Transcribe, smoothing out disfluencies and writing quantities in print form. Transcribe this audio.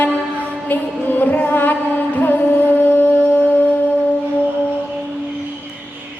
นนิรันดร์เธอ